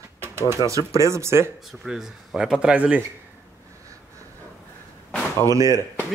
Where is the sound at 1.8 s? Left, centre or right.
Centre.